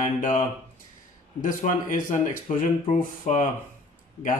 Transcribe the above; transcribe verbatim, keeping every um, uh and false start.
And uh, this one is an explosion proof uh, gas.